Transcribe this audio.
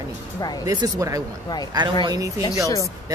Right. This is what I want. Right. I don't want anything else.